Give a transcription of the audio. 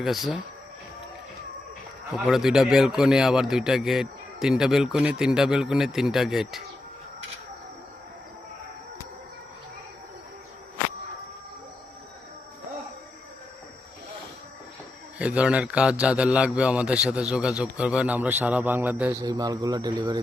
গেছে। উপরে দুইটা বেলকনি, আবার দুইটা গেট, তিনটা বেলকনি, তিনটা বেলকনি, তিনটা গেট। এই ধরনের কাজ যাদের লাগবে আমাদের সাথে যোগাযোগ করবেন। আমরা সারা বাংলাদেশ এই মালগুলো ডেলিভারি।